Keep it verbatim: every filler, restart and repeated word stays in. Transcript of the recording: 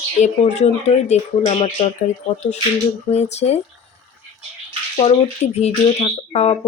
এ পর্যন্তই। দেখুন আমার তরকারি কত সুন্দর হয়েছে। পরবর্তী ভিডিও পাওয়া।